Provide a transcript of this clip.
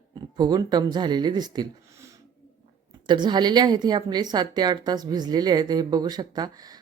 फुगून टम झालेले दिसतील. तर झालेले आहेत हे आपले 7 ते 8 तास भिजलेले आहेत, हे बघू शकता.